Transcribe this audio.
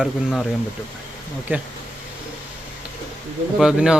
എല്ലാവർക്കും ഇന്ന് അറിയാൻ പറ്റും. ഓക്കെ, അപ്പോൾ അതിന്.